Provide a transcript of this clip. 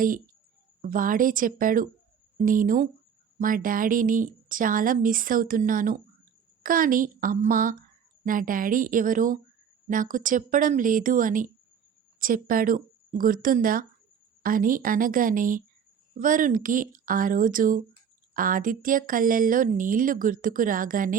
వాడే చెప్పాడు, నేను మా డాడీని చాలా మిస్ అవుతున్నాను, కానీ అమ్మ నా డాడీ ఎవరో నాకు చెప్పడం లేదు అని చెప్పాడు, గుర్తుందా అని అనగానే వరుణ్కి ఆ రోజు ఆదిత్య కళ్ళల్లో నీళ్లు గుర్తుకు రాగానే.